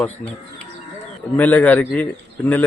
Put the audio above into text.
వస్తున్నాయి. ఎమ్మెల్యే గారికి, పిన్నెల్లి.